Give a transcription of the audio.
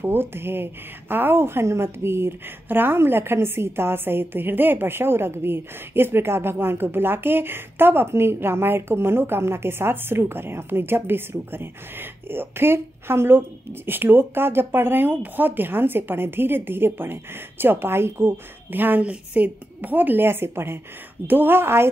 होत है। आओ हनुमत वीर, राम लखन सीता सहित हृदय बसौ रघुवीर। इस प्रकार भगवान को बुला के तब अपनी रामायण को मनोकामना के साथ शुरू करें, अपने जब भी शुरू करें। फिर हम लोग श्लोक का जब पढ़ रहे हो बहुत ध्यान से पढ़ें, धीरे धीरे पढ़ें, चौपाई को ध्यान से बहुत लय से पढ़ें। दोहा आए।